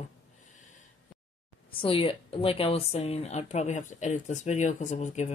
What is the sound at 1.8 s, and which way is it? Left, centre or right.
Speech, left.